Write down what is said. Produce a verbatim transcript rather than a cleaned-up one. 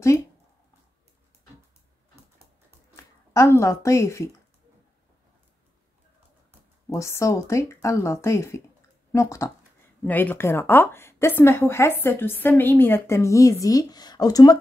اللطيف والصوت اللطيف. نقطة. نعيد القراءة. تسمح حاسة السمع من التمييز أو تمكن.